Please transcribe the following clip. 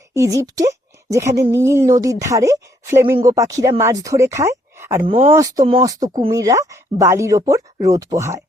ইজিপ্টে, যেখানে নীল নদীর ধারে ফ্লেমিঙ্গো পাখিরা মাছ ধরে খায় আর মস্ত মস্ত কুমিররা বালির ওপর রোদ পোহায়।